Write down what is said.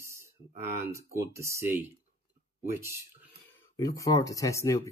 And good to see, which we look forward to testing out.